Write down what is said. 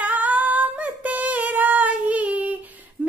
नाम तेरा ही।